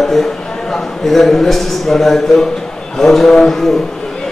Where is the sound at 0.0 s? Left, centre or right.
Centre.